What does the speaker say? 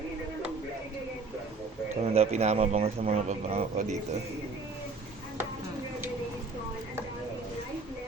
Kung ano daw pinakamabango sa mga pabango ko dito.